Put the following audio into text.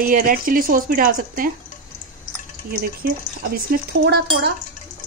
ये red chilli sauce भी डाल सकते हैं। ये देखिए, अब इसमें थोड़ा थोड़ा।